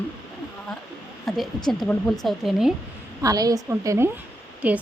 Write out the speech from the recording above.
అదే చింతపండు పులుసు అయితేనే అలా వేసుకుంటేనే టేస్ట్.